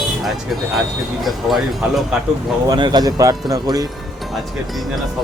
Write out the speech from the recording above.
আজকের দিনটা সবারই ভালো কাটুক, ভগবানের কাছে প্রার্থনা করি আজকের দিন যেন।